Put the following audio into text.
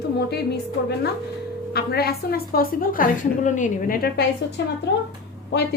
মোটেই মিস করবেন না আপনারা, as soon as possible কালেকশনগুলো নিয়ে নেবেন। এটার প্রাইস হচ্ছে মাত্র 35।